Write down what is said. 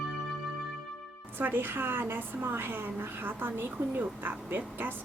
สวัสดีค่ะ Nat Small Hand นะคะ ตอนนี้คุณอยู่กับเว็บ Gas.